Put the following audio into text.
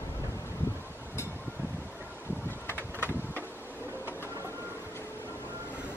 (no speech)